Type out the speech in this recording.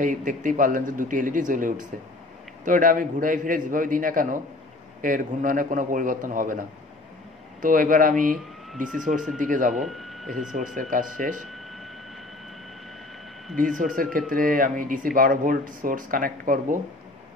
দেখতেই পারলেন যে দুটি এলইডি জ্বলে উঠছে। তো এটা আমি ঘুরাই ফিরে যেভাবে দিই না কেন এর ঘূর্ণনে কোনো পরিবর্তন হবে না। তো এবার আমি ডিসি সোর্সের দিকে যাব। এসি সোর্সের কাজ শেষ। ডিসি সোর্সের ক্ষেত্রে আমি DC 12 volt source connect করব।